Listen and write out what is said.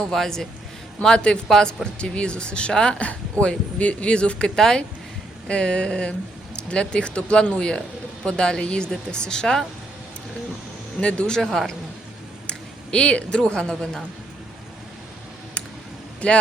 Увазі. Мати в паспорті візу США, ой, візу в Китай для тих, хто планує подалі їздити в США, не дуже гарно. І друга новина. Для